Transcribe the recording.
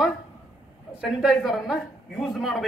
Sanitiser ಅನ್ನ use ಮಾಡಬೇಕು.